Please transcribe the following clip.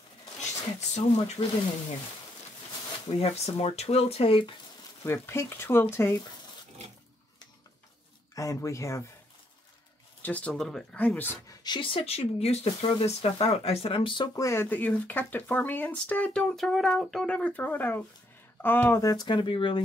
She's got so much ribbon in here. We have some more twill tape. We have pink twill tape. And we have just a little bit. She said she used to throw this stuff out. I said, I'm so glad that you have kept it for me instead. Don't throw it out. Don't ever throw it out. Oh, that's going to be really